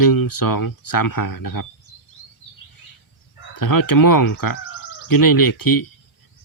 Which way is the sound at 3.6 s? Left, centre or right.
Left.